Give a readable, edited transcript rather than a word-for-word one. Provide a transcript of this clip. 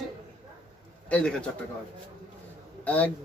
এই দেখেন চারটা কালার, এক।